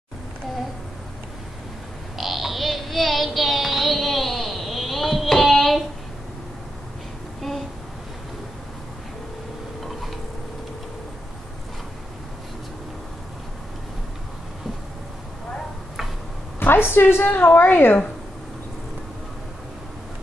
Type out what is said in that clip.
Hi, Susan. How are you?